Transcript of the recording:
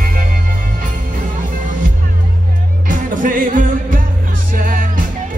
Nog even bij zijn.